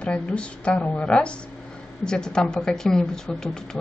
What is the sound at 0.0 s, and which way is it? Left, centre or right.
A woman's voice, centre.